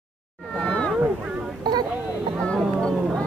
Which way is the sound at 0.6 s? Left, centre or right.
Left.